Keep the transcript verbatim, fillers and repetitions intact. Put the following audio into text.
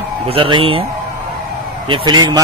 गुजर रही हैं। ये फ्लैग।